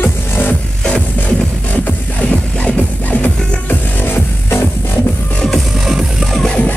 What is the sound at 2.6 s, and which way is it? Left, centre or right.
Music, left.